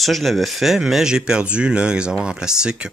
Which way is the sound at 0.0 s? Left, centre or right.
Centre.